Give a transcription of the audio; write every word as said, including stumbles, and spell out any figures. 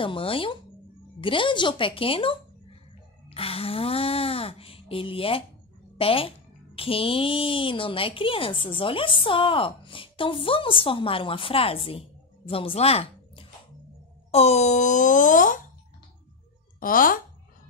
Tamanho? Grande ou pequeno? Ah, ele é pequeno, né, crianças? Olha só. Então, vamos formar uma frase? Vamos lá? O, ó,